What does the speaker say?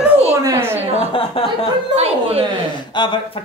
Pallone! Pallone! Ah,